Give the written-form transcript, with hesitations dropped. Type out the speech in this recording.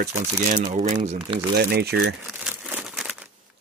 Once again, O-rings and things of that nature.